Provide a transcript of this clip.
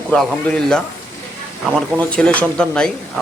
আলহামদুলিল্লাহ। আমার কোনো ছেলে সন্তান নাই।